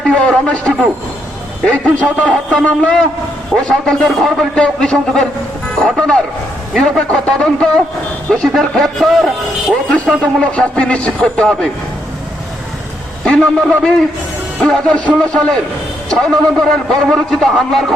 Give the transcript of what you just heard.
ও রমেশ টুডু এই তিন সাঁওতাল হত্যা মামলা ও সাঁওতালদের ঘরবাড়িতে অগ্নিসংযোগের ঘটনার নিরপেক্ষ তদন্ত, দোষীদের গ্রেপ্তার ও দৃষ্টান্তমূলক শাস্তি নিশ্চিত করতে হবে। 3 নম্বর দাবি, 2016 সালের 6 নভেম্বরের বর্বরোচিত হামলার।